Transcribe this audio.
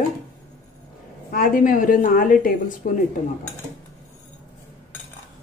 ആദ്യമേ ഒരു 4 table spoon ഇട്ട് നോക്കാം.